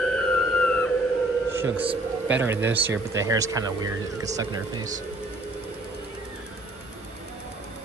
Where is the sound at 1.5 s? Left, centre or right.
Centre.